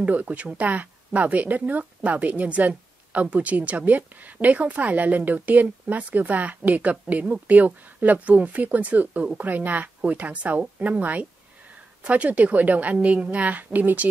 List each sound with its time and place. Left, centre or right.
0.0 s a woman's voice: right